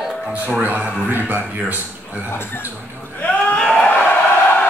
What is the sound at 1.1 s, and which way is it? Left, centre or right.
Speech, right.